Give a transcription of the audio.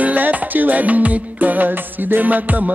Left to admit, 'cause see them a come.